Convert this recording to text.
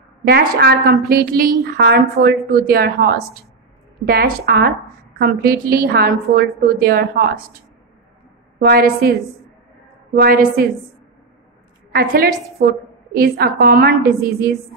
Dash are completely harmful to their host. Dash are completely harmful to their host. Viruses. Viruses. Athlete's foot is a common disease.